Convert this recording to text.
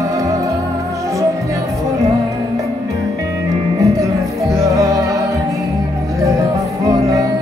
Μια φορά, ούτε με φτάνει ούτε μ' αφορά.